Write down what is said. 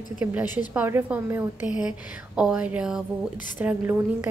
क्योंकि blushes powder form में होते हैं और वो इस तरह ग्लो नहीं।